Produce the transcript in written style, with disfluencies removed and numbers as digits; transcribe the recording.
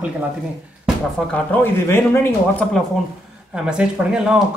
உங்களுக்கு எல்லாத்தையுமே ரஃபாக காட்டுறோம். இது வேணும்னா நீங்கள் வாட்ஸ்அப்பில் ஃபோன் மெசேஜ் பண்ணுங்கள். எல்லாம்.